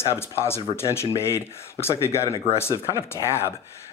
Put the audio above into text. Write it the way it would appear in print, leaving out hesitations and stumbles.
Have its positive retention made. Looks like they've got an aggressive kind of tab.